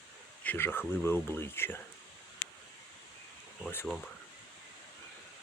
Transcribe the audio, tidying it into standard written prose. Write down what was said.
Чи жахливе обличчя. Ось вам.